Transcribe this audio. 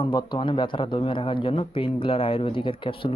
বর্তমানে ব্যথাটা দমিয়ে রাখার জন্য পেইন কিলার আয়ুর্বেদিকের ক্যাপসুল।